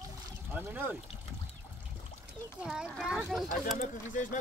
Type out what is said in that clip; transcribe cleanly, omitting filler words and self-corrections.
آمینوی.